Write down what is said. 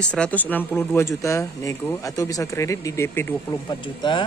162 juta nego atau bisa kredit di DP 24 juta.